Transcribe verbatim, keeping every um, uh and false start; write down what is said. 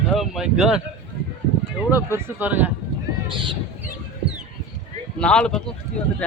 Oh my God, எவ்வளோ பெருசு பாருங்க. நாலு பக்கம் சுற்றி வந்துட்டேன்.